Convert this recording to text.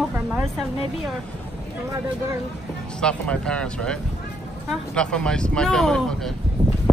From Marcel maybe or from other girl. It's not from my parents, right? Huh? It's not from my No. family? Okay.